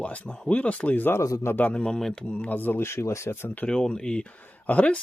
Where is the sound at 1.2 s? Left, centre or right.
Left.